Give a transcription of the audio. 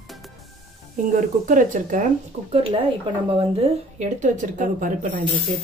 இங்கே ஒரு குக்கர் வச்சுருக்கேன். குக்கரில் இப்போ நம்ம வந்து எடுத்து வச்சுருக்க பருப்பை நான் இதில் சேர்த்து.